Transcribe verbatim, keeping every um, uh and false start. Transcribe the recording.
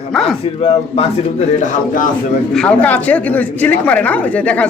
না? বাক্সির বা- বাক্সির ভিতরে রেট হালকা আছে ভাই, কিন্তু হালকা আছে, কিন্তু ওই চিলিক মারে না, ওই যে দেখা।